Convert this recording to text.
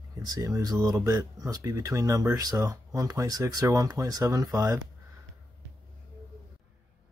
You can see it moves a little bit, must be between numbers, so 1.6 or 1.75.